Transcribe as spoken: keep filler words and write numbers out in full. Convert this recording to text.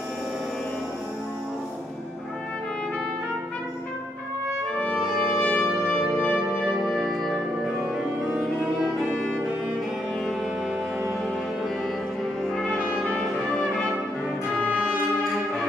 (no speech)